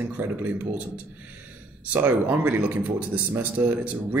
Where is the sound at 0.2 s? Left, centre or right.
Right.